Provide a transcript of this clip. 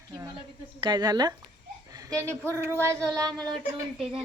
काय झालं? त्यांनी फुर्र वाजवलं, आम्हाला वाटलं उलटे झाले.